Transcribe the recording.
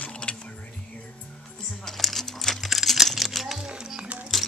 Qualify right here. This is what we can afford.